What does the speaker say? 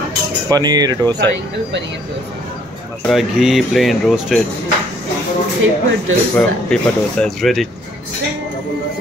Paneer dosa. Triangle paneer dosa. Ghee plain roasted paper dosa. Paper dosa is ready.